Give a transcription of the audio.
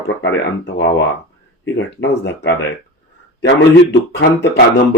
प्रकारे अंत व्हावा ही घटनाच धक्कादायक. त्यामुळे ही दुःखांत कादंबरी.